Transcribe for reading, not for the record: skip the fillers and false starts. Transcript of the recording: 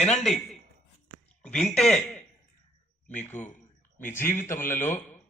వినండి. వింటే మీకు మీ జీవితములలో.